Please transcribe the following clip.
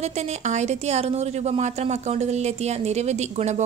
തന്നെ 1600 രൂപ മാത്രം അക്കൗണ്ടുകളിലെത്തിയ നിരവധി ഗുണഭോക്താക്കൾ.